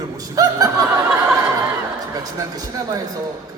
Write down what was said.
모시고 제가 지난 그 시네마에서.